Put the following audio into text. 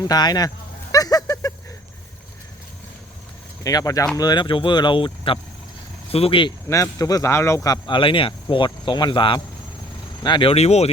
ท้ายนะ นี่ครับประจำเลยนะโชเฟอร์เราขับ ซูซูกินะโชเฟอร์สาวเราขับอะไรเนี่ยฟอร์ด2003นะเดี๋ยวรีโว